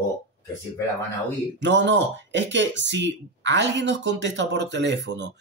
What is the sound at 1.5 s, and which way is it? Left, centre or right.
Speech, right.